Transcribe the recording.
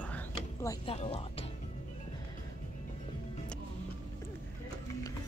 Like that a lot.